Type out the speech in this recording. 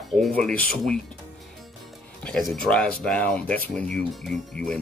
Overly sweet. As it dries down, that's when you